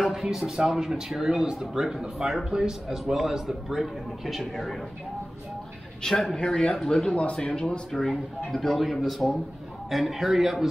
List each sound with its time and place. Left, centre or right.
0.0 s speech: centre
3.8 s speech: centre
6.0 s speech: centre
7.9 s speech: centre